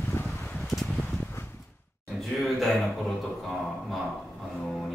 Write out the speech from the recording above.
10代の頃とか、